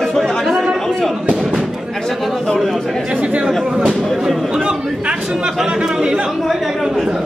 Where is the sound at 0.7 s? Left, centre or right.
Centre.